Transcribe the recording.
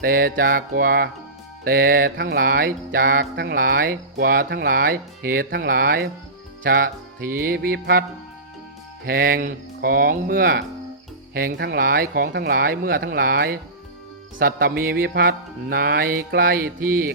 แต่จากกว่า แต่ทั้งหลายจากทั้งหลายกว่าทั้งหลายเหตุทั้งหลาย ชถีวิภัต แห่งของเมื่อ แห่งทั้งหลายของทั้งหลายเมื่อทั้งหลาย สัตตมีวิภัตในใกล้ที่